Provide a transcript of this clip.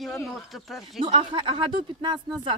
91. Ну, а году 15 назад.